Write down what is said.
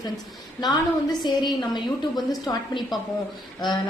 Friends. நானும் வந்து சரி நம்ம யூடியூப் வந்து ஸ்டார்ட் பண்ணி பார்ப்போம்.